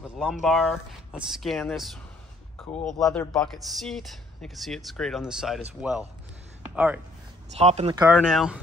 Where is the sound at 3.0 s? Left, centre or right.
Centre.